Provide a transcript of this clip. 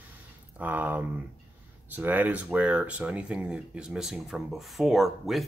So that is where, so anything that is missing from before with